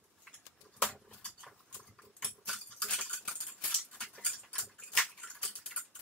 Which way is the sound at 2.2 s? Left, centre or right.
Centre.